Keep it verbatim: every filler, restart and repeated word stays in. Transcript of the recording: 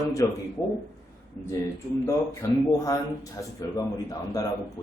안정적이고 이제 좀 더 견고한 자수 결과물이 나온다라고.